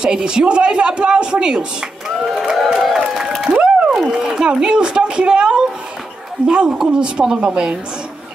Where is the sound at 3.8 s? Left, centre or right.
Centre.